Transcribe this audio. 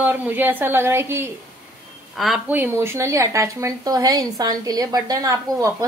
और मुझे ऐसा लग रहा है कि आपको इमोशनली अटैचमेंट तो है इंसान के लिए, बट then आपको वापस।